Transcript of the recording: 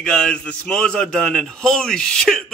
Guys, the s'mores are done and holy shit,